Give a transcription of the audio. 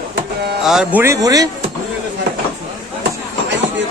আর ভুড়ি ভুড়ি?